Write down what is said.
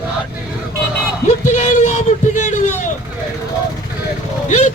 முற்றுகையிடுவோம், முற்றுகையிடுவோம்.